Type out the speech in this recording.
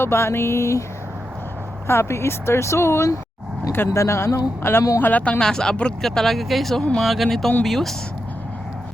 Bunny. Happy Easter soon. Ang ganda ng ano. Alam mo, halatang nasa abroad ka talaga, guys. Oh, mga ganitong views.